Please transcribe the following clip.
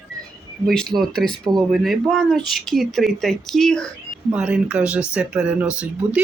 Вийшло 3,5 баночки, три таких. Маринка вже все переносить в будинок.